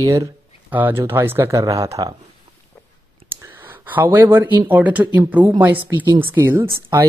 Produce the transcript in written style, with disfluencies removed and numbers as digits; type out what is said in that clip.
जो था इसका कर रहा था। However, in order to improve my speaking skills, I